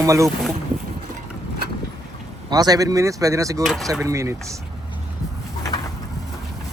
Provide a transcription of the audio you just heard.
Malupog. Mga 7 minutes, pwede na siguro to 7 minutes.